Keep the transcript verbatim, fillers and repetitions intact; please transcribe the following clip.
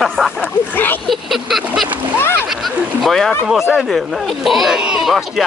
Banhar com você mesmo, né? É, gosto de